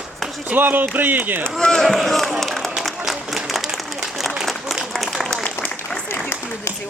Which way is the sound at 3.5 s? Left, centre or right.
Centre.